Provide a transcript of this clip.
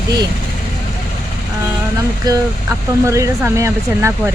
നമുക്ക് അപ്പം മുറിയുടെ സമയമാകുമ്പോൾ ചെന്നാൽ പോരെ.